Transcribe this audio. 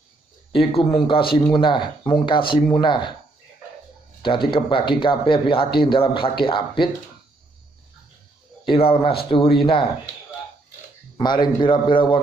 Iku mungkasimuna dadi kebagi kabeh fi haqi dalam haki abid ilal masturina maring pira-pira wong.